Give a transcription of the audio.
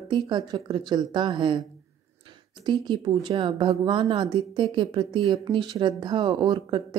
का चक्र चलता है। की पूजा भगवान आदित्य के प्रति अपनी श्रद्धा और।